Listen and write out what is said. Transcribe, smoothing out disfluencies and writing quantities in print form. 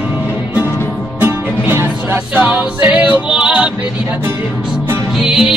Em minhas orações eu vou a pedir a Deus que